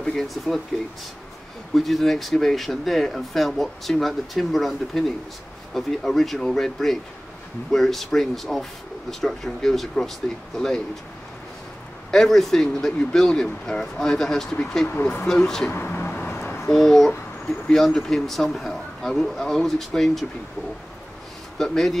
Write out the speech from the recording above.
Up against the floodgates. We did an excavation there and found what seemed like the timber underpinnings of the original red brick, where it springs off the structure and goes across the lade. Everything that you build in Perth either has to be capable of floating or be underpinned somehow. I always explain to people that